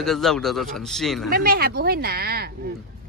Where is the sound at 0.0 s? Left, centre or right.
Centre.